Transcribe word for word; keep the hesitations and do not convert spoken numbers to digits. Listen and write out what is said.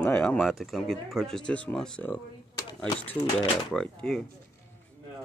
Nice. I might have to come get to purchase this myself. Nice tool to have right there.